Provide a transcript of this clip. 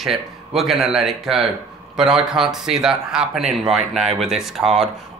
We're going to let it go. But I can't see that happening right now with this card.